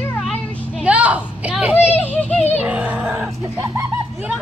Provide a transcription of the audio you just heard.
Irish dance. No! No. Please! We don't.